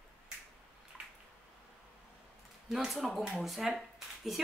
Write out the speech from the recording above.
Non sono gommose.